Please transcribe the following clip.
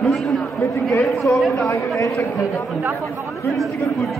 Müssen mit den Geldsorgen der eigenen Eltern kämpfen. Günstige Kultur.